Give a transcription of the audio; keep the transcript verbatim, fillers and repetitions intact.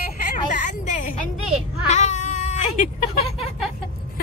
Hi, Ande. Andy, hi. Hi.